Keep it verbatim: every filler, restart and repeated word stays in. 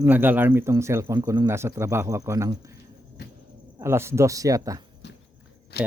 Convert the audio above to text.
Nag-alarm itong cellphone ko nung nasa trabaho ako ng alas dos yata. Kaya